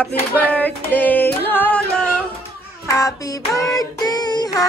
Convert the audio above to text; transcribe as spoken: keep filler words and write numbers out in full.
Happy birthday, Lolo. Happy birthday.